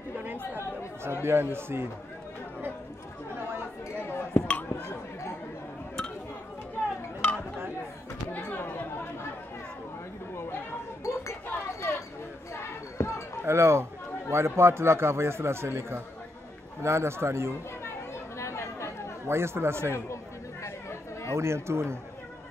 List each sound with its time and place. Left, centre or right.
1.0 s a man's voice: right
4.0 s clink: left
4.5 s a sound: left
7.2 s a sound: centre
8.3 s chatter: left
11.0 s clink: left
11.5 s a sound: left
12.5 s basketball bounce: left
13.5 s a man's voice: right
17.8 s chatter: left
19.2 s a man's voice: right
20.6 s chatter: left
21.3 s a man's voice: right